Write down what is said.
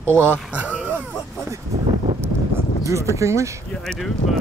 Hola. Do you speak English? Yeah, I do, but.